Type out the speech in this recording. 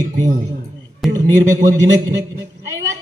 Litre ನೀರ್ ಬೇಕು ಒಂದ್ ದಿನಕ್ಕೆ?